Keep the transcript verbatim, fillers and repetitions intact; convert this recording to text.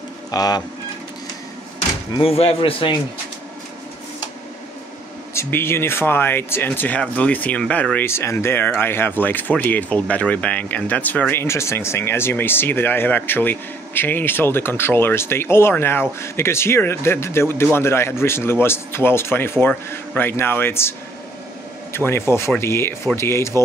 Uh, move everything to be unified and to have the lithium batteries, and there I have like forty-eight volt battery bank, and that's very interesting thing. As you may see that I have actually changed all the controllers. They all are now, because here the, the, the one that I had recently was twelve twenty-four. Right now it's twenty-four forty-eight, forty-eight volt.